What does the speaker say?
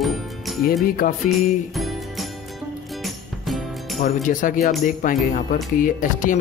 ये भी काफ़ी, और जैसा कि आप देख पाएंगे यहाँ पर कि ये STM।